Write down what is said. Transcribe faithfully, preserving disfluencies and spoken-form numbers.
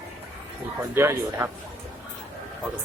มีคนเยอะอยู่นะครับ พอสม